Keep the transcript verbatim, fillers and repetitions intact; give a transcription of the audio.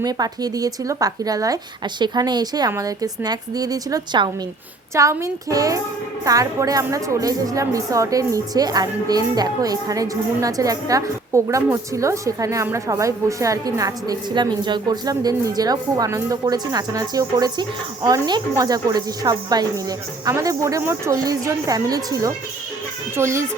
পাঠিয়ে দিয়েছিল পাখিরালয়, আর সেখানে এসে আমাদেরকে স্ন্যাক্স দিয়ে দিয়েছিল চাউমিন। চাউমিন খেয়ে তারপরে আমরা চলে এসেছিলাম রিসর্টের নিচে। অ্যান্ড then দেখো এখানে ঝুমুর নাচের একটা প্রোগ্রাম হচ্ছিল, সেখানে আমরা সবাই বসে আর কি নাচ দেখছিলাম, এনজয় করছিলাম। দেন নিজেরাও খুব আনন্দ করেছি, নাচানাচিও করেছি, অনেক মজা করেছি সবাই মিলে। আমাদের বোর্ডে মোট চল্লিশ জন ফ্যামিলি ছিল, চল্লিশ।